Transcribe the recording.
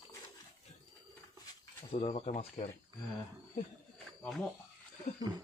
Sudah pakai masker. Kamu.